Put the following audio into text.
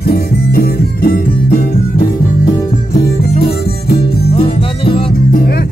(no speech)